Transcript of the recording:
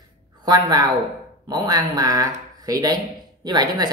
Khoanh vào món ăn mà khỉ đến. Như vậy chúng ta.